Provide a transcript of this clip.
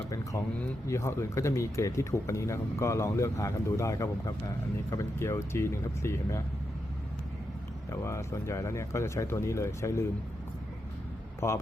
เป็นของยี่ห้ออื่นก็จะมีเกรดที่ถูกกว่านี้นะครับก็ลองเลือกหากันดูได้ครับผมครับอันนี้ก็เป็นเกลียว G 1/4เห็นไหม แต่ว่าส่วนใหญ่แล้วเนี่ยก็จะใช้ตัวนี้เลยใช้ลืม พอเอา